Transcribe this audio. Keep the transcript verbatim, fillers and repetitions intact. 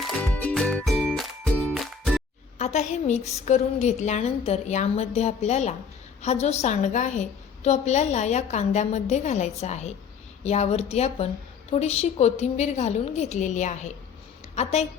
आता हे मिक्स करून घेतल्यानंतर यामध्ये आपल्याला हा जो सांडगा आहे तो आपल्याला या कांद्यामध्ये घालायचा आहे. यावरती आपण थोडीशी कोथिंबीर घालून घेतलेली आहे. आता एक